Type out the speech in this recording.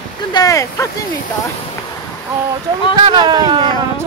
근데 사진이다. 좀 이따가. 있네요.